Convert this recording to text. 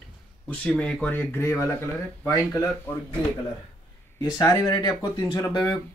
उसी में एक और ये ग्रे वाला कलर है, वाइन कलर और ग्रे कलर। ये सारी वैरायटी आपको 390 में।